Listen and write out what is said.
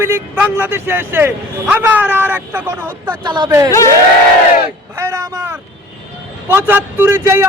লীগ বাংলাদেশে এসে আবার আর একটা গণহত্যা চালাবে। ভাইরা আমার, ৭৫-এ যেই